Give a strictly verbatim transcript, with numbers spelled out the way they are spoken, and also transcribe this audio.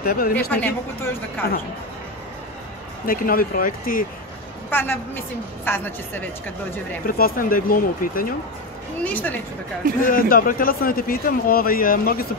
Tebe, ali imaš neki, E pa ne mogu to još da kažem. Aha. Neki novi projekti? Pa, na, mislim, saznaće se već kad dođe vreme. Pretpostavljam da je gluma u pitanju. Ništa neću da kažem. E, Dobro, htela sam da te pitam, ovaj, mnogi su